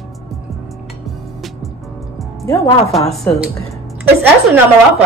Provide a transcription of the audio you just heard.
Your Wi-Fi suck. It's actually not my Wi-Fi.